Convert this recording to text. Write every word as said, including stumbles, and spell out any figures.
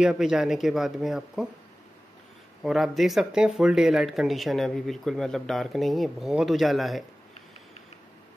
पे जाने के बाद में आपको, और आप देख सकते हैं full day light condition है अभी, बिल्कुल मतलब डार्क नहीं है, बहुत उजाला है।